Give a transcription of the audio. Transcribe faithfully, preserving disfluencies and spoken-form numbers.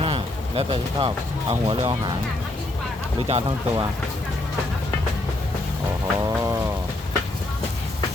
ห้าแล้วแต่ที่ชอบ เอาหัวหรือเอาหาง หรือจะเอาทั้งตัว โอ้โห